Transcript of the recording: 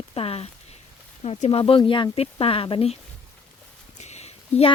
ตา เราจะมาเบิ่งยางติดตาบัดนี้